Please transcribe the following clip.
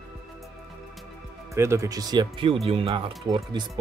Credo che ci sia più di un artwork disponibile.